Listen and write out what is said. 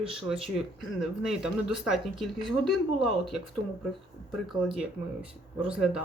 Вирішила, чи в неї там недостатня кількість годин була, от як в тому прикладі, як ми розглядали.